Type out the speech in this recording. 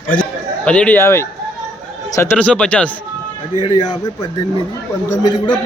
1750, 1750. 1750, 18, 19 కూడా.